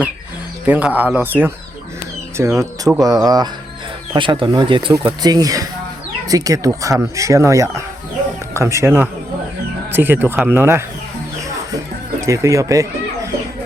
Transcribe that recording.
Peb nqa av los xwb. Tseem txhub kom phab sab tom no ces txhub kom txij kiag tus kham siab no yom. Tus kham siab no, txij kiag tus kham no na. Ces kuj yog peb.